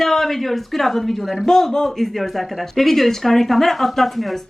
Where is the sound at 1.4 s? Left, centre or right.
Centre.